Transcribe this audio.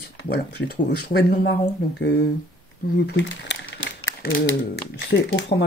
Voilà, je trouvais le nom marrant, donc je l'ai pris. C'est au fromage.